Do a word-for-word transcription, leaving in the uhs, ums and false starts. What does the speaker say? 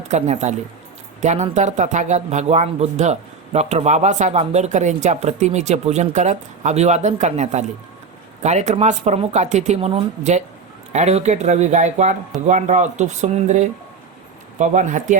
करण्यात आले. त्यानंतर तथागत भगवान बुद्ध डॉक्टर बाबासाहेब आंबेडकर यांच्या प्रतिमेचे पूजन करत अभिवादन करण्यात आले. कार्यक्रमास प्रमुख अतिथी म्हणून जय ॲडव्होकेट रवी गायकवाड, भगवानराव तुपसुंदरे, पवन हत्ती.